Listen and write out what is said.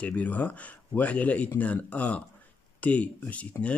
تعبيرها 1 على 2 A T أس 2.